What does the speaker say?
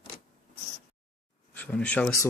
עכשיו נשאר.